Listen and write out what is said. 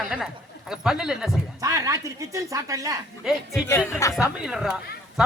தானே? அங்க பல்லுல என்ன செய்ய? சார், ராத்திரி கிச்சன் சாப்பிட்டல. ஏய், கிச்சன் சமையல்றா.